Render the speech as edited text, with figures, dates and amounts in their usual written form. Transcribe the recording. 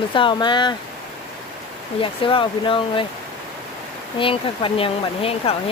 มื้อเช้ามา บ่อยากสิเว้าพี่น้องเลย แห้งคักปันยังบัดแห้งข้าวแ